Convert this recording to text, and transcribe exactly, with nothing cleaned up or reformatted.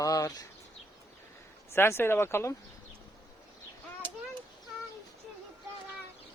Sen söyle bakalım. Ergen çocuklar.